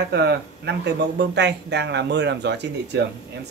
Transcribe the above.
Các 5 cái mẫu bơm tay đang là mưa làm gió trên thị trường. Em.